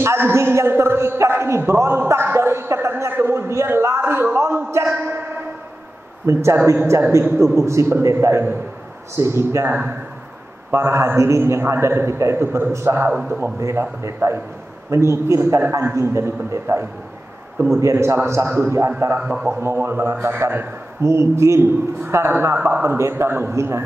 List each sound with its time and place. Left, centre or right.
0.0 s a sound: right
4.9 s a sound: right
6.2 s a man's voice: right
9.7 s speech: right
10.7 s a man's voice: right
19.1 s speech: centre
19.6 s a man's voice: right
22.6 s speech: right
22.8 s a man's voice: right